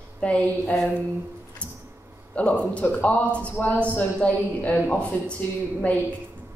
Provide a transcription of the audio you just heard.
A lot of them took art as well, so they offered to make